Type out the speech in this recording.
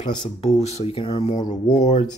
plus a boost so you can earn more rewards.